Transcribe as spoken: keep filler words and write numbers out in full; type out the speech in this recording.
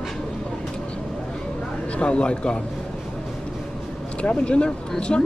It's got like uh, cabbage in there. It's not.